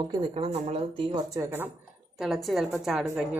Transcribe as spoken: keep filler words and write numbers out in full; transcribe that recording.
നോക്കി നിൽക്കണം. നമ്മളത് തീ കുറച്ച് വെക്കണം. തിളച്ച് ചിലപ്പോൾ ചാടും കഞ്ഞി.